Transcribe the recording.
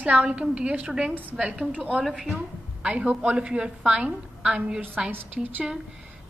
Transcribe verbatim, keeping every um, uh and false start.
Assalamu alaikum dear students, welcome to all of you. I hope all of you are fine. I'm your science teacher.